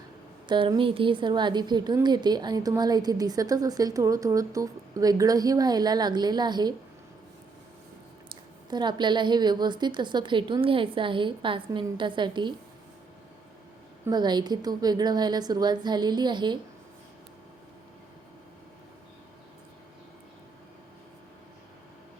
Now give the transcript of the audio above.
तर मी इथे हे सर्व आधी फेटून घेते आणि तुम्हाला इथे दिसतच असेल थोडं थोडं तूप वेगळंही व्हायला लागलेलं आहे. तर आपल्याला हे व्यवस्थित असं फेटून घ्यायचं आहे 5 मिनिटासाठी. बघा इथे तूप वेगळं व्हायला सुरुवात झालेली आहे.